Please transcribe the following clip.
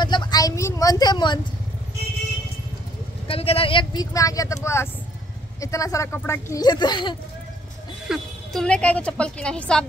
मतलब I mean month है month. कभी कभार एक वीक में आ गया तो बस इतना सारा कपड़ा किन लेते हैं। तुमने कै को चप्पल किना हिसाब?